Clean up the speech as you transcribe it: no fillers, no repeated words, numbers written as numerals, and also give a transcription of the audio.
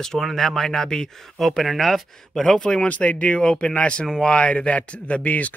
One, and that might not be open enough, but hopefully once they do open nice and wide that the bees